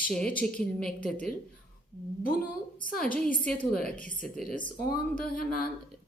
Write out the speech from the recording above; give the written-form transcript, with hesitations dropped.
Şeye çekilmektedir. Bunu sadece hissiyat olarak hissederiz. O anda hemen